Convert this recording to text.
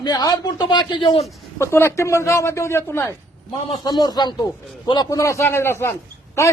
मी आज बोलतो बाकी घेऊन, पण तुला किंमत गावात देऊ देतो नाही. मामा समोर सांगतो तुला, कुणाला सांगायला सांग काय.